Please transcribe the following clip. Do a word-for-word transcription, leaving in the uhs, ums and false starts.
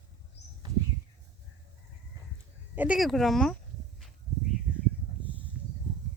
এদিকে ঘুরো আম্মা।